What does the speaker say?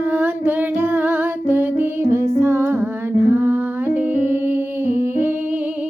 चांदण्यात दिवसा न्हाले.